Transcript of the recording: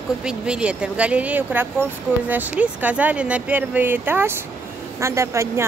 Купить билеты. В галерею Краковскую зашли, сказали, на первый этаж надо подняться.